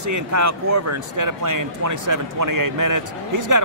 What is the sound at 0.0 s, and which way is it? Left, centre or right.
Speech, right.